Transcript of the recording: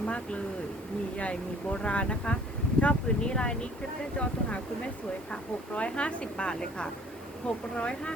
มากเลยมีใหญ่มีโบราณนะคะ ชอบผืนนี้ลายนี้แคปหน้าจอโทรหาคุณแม่สวยค่ะ 650 บาทเลยค่ะ